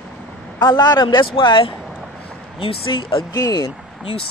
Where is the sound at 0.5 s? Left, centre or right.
Left.